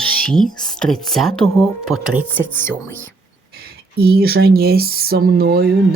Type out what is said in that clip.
Вірші з 30 по 37. Иже несть со мною.